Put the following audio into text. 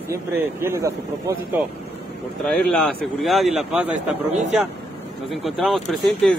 Siempre fieles a su propósito por traer la seguridad y la paz a esta provincia. Nos encontramos presentes.